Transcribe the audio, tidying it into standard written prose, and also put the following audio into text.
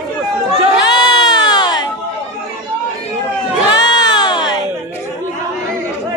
জয়। জয়।